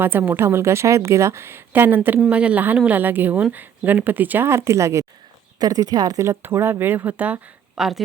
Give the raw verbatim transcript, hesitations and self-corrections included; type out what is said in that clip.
माझा मोठा मुलगा शाळेत गेला. त्यानंतर मी माझ्या लहान मुलाला घेऊन गणपतीच्या आरतीला गेले. तर तिथे आरतीला थोडा वेळ होता. आरती.